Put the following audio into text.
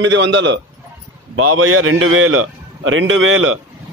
900 బాబయ్య 2000 2000.